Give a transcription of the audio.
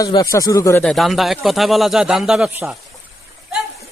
ব্যবসা শুরু করে দেয়, দান্দা, এক কথায় বলা যায় দান্দা ব্যবসা।